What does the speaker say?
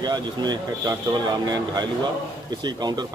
गया, जिसमें head constable Ramnayan घायल हुआ। इसी काउंटर।